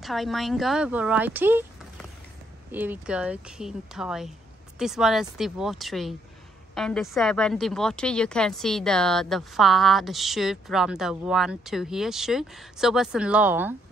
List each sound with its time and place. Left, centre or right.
0.0 s a woman's voice: centre